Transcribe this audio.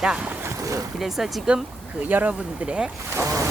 그래서 지금 여러분들의